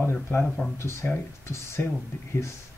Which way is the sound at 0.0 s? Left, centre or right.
Left.